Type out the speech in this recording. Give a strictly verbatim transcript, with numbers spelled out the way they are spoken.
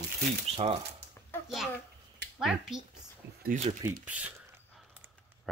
Peeps, huh? Yeah. What are Peeps? These are Peeps.